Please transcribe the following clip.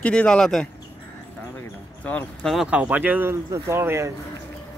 कितें जालां तें? सांगता कितें चोर सगळो खावपाचें चोर हे.